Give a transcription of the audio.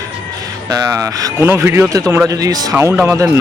কোনো ভিডিওতে তোমরা যদি সাউন্ড আমাদের।